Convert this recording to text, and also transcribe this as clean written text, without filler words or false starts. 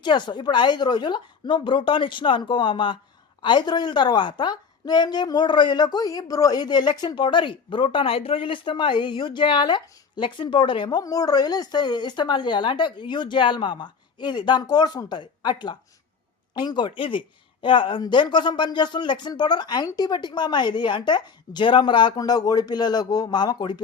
చేస్తావు. ఇప్పుడు 5 రోజులు నువ్వు బ్రూటాన్ ఇచ్చినావు అనుకో మామ, 5 రోజుల తర్వాత నువ్వేం చేయి, 3 రోజులకు ఇది లెక్సిన్ పౌడర్, బ్రూటాన్ 5 రోజులు ఇస్తే యూజ్ చేయాలి, లెక్సిన్ పౌడర్ ఏమో 3 రోజులు ఇస్తేమాలు చేయాలి, అంటే యూజ్ చేయాలి మామ. ఇది దాని కోర్స్ ఉంటుంది అట్లా. ఇంకోటి ఇది దేనికోసం పనిచేస్తుంది లెక్సిన్ పౌడర్? యాంటీబయాటిక్ మామ. ఇది అంటే జ్వరం రాకుండా కోడి పిల్లలకు మామ, కోడి.